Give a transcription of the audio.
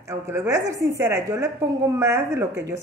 Aunque les voy a ser sincera, yo le pongo más de lo que yo